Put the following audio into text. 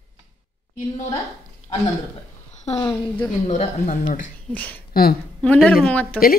211 ರೂಪಾಯಿ. ಹಾಂ, ಇದು 211 ನೋಡ್ರಿ. ಹಾಂ. 330. ಎಲ್ಲಿ?